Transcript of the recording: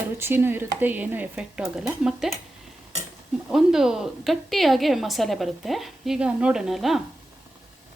ರುಚಿನೂ ಇರುತ್ತೆ, ಏನೂ ಎಫೆಕ್ಟು ಆಗೋಲ್ಲ. ಮತ್ತು ಒಂದು ಗಟ್ಟಿಯಾಗಿ ಮಸಾಲೆ ಬರುತ್ತೆ. ಈಗ ನೋಡೋಣ ಅಲ್ಲ.